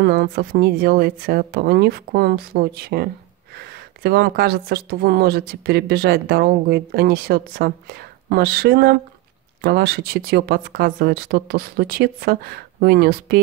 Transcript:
Финансов. Не делайте этого ни в коем случае. Если вам кажется, что вы можете перебежать дорогу и несется машина, ваше чутье подсказывает, что-то случится, вы не успеете.